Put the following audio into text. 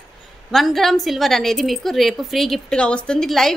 1 gram silver అనేది మీకు రేపు ఫ్రీ గిఫ్ట్గా వస్తుంది. లైవ్.